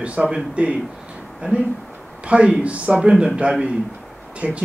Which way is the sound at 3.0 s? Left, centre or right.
Centre.